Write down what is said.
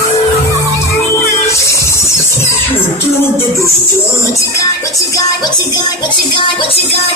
What you got? What you got? What you got? What you got? What you got?